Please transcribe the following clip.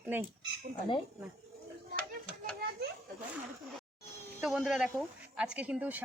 নেই। নেই? না। তো বন্ধুরা দেখো, আজকে কিন্তু।